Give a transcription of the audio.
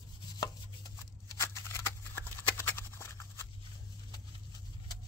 (no speech)